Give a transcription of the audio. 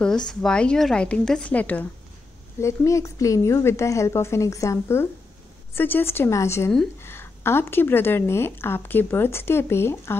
Why you are writing this letter. Let me explain you with the help of an example. So just imagine आपके brother ने आपके birthday पे।